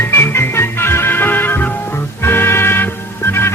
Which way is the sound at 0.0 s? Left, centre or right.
Left.